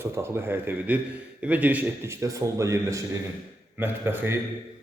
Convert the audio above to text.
Otaqlı həyət evidir. Evə giriş etdikdə solda yerləşir evin mətbəxi.